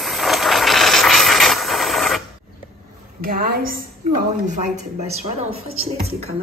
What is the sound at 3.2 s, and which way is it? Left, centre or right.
Speech, right.